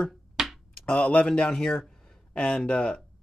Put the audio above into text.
11 down here, and